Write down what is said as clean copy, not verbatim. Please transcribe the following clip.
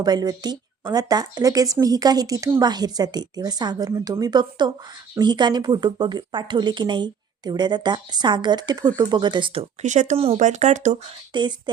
मोबाईलवरती. मग आता लगेच मिहिका ही तिथून बाहेर जाते. तेव्हा सागर म्हणतो, मी बघतो मिहिकाने फोटो पाठवले की नाही. तेवढ्यात आता सागर ते फोटो बघत असतो. खिशातून मोबाईल काढतो. तेच.